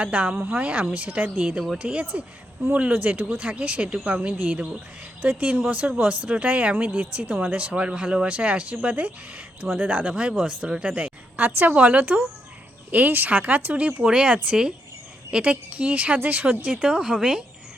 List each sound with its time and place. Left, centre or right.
0.0 s speech: right
11.3 s speech: right
14.0 s speech: centre; by 16.6 s right
16.8 s speech: right
17.2 s speech: centre